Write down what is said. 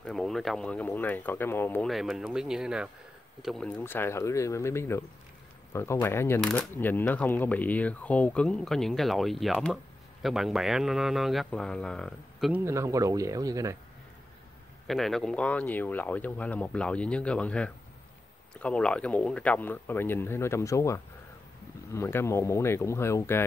Cái mũ nó trong hơn cái mũ này, còn cái mũ này mình không biết như thế nào. Nói chung mình cũng xài thử đi mới biết được. Mà có vẻ nhìn nó không có bị khô cứng, có những cái loại dởm á, các bạn bẻ nó rất là cứng, nó không có độ dẻo như cái này. Cái này nó cũng có nhiều loại chứ không phải là một loại duy nhất các bạn ha. Có một loại cái mũ nó trong nữa, các bạn nhìn thấy nó trong suốt à. Mà cái mũ này cũng hơi ok.